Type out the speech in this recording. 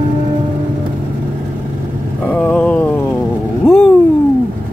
Oh, woo!